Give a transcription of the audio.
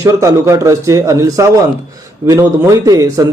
तालुका ट्रस्टचे अनिल सावंत, विनोद मोहिते, संदीप.